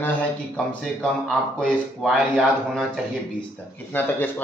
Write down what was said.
है कि कम से कम आपको स्क्वायर याद होना चाहिए 20 तक। कितना तक स्क्वायर?